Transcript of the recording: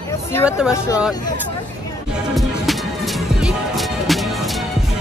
See you at the restaurant.